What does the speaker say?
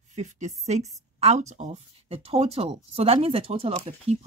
56 out of the total. So that means the total of the people.